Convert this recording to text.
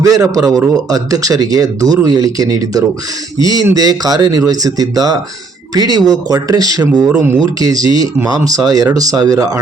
ಕುಬೇರಪ್ಪರವರು ಅಧ್ಯಕ್ಷರಿಗೆ ದೂರು ಹೇಳಿಕೆ ನೀಡಿದ್ದರು. ಈ ಹಿಂದೆ ಕಾರ್ಯನಿರ್ವಹಿಸುತ್ತಿದ್ದ ಪಿಡಿಒ ಕೊಟ್ರೇಶ್ ಎಂಬುವರು 3 ಕೆಜಿ ಮಾಂಸ, 2000.